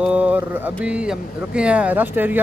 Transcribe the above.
और अभी हम रुके हैं रेस्ट एरिया।